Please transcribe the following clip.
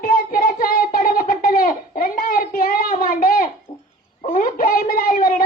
சிறைச்சாலை தொடங்கப்பட்டது. 2007ஆம் ஆண்டு 150 வருடம்.